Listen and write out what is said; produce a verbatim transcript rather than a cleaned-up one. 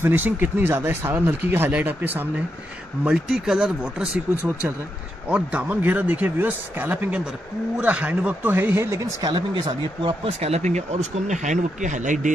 Finishing कितनी ज़्यादा है, सारा नलकी का हाईलाइट आपके सामने है। Multi colour water sequence work चल रहा है। और दामन घेरा देखिए व्यूअर्स, स्कैलपिंग के अंदर पूरा हैंड वर्क तो है ही है, लेकिन स्कैलपिंग के साथ ये पूरा प्रॉपर स्कैलपिंग है और उसको हमने हैंड वर्क की हाईलाइट दे।